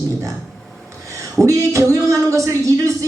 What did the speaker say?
우리의 경영하는 것을 이룰 수